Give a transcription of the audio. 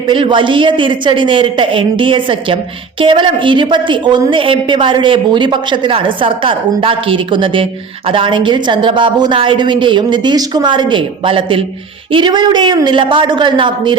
വലിയ തിരിച്ചടി നേരിട്ട NDA സഖ്യം കേവലം 21 MP-മാരുടെ ഭൂരിപക്ഷത്തിലാണ് സർക്കാർ ഉണ്ടാക്കിയിരിക്കുന്നത്. അതാണെങ്കിൽ ചന്ദ്രബാബു നായിഡുവിന്റെയും നിതീഷ് കുമാറിന്റെയും ബലത്തിൽ. ഇരുവരുടെയും നിലപാടുകൾ നാം